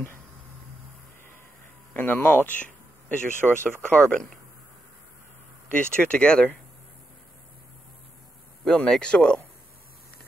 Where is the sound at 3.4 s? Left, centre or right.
Centre.